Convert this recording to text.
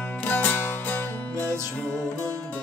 Mecnun'un.